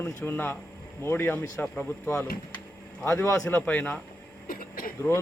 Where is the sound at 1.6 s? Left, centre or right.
Centre.